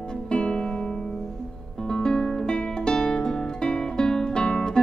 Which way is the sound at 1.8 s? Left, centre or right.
Centre.